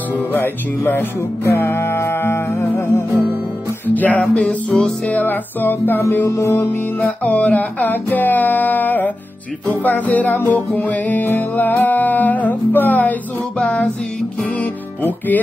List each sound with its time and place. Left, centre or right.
0.1 s music: left
3.1 s music: right
3.8 s music: left
6.5 s music: left